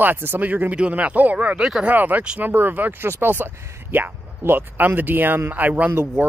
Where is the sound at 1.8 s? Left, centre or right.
Right.